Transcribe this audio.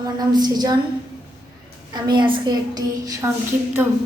আমার নাম সৃজন। আমি আজকে একটি সংক্ষিপ্ত।